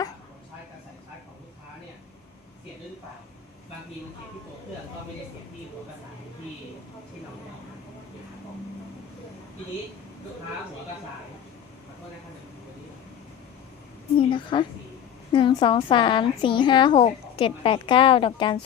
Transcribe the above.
หัวชาร์จกระแสชาร์จของลูกค้าเนี่ย เสียด้วยหรือเปล่า บางทีมันเสียที่ตัวเครื่องก็ไม่ได้เสียที่หัวกระสายที่เราเอามา ทีนี้ลูกค้าหัวกระสายขอโทษนะครับเดี๋ยวดูตัวนี้ก่อน นี่นะคะ 1 2 3 4 5 6 7 8 9 ดอกจัน